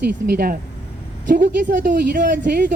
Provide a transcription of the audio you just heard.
수 있습니다. 조국에서도 이러한